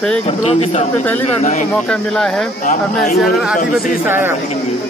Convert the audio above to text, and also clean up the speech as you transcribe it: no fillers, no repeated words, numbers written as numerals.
तो ये ब्लॉक स्तर पे पहली बार मेरे को मौका मिला है और मैं आदिबद्री से आया हूँ।